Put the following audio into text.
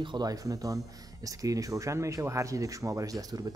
خود آیفونتون screen ش روشن می‌شه و هر چیزی که شما برش دستور.